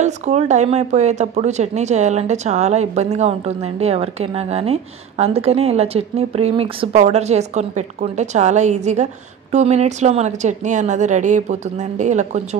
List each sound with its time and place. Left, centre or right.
0.0 s a woman's voice: right